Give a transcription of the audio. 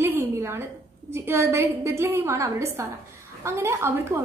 ബെത്ലഹേമാണ് അവരുടെ സ്ഥലം. അങ്ങനെ അവർക്ക്.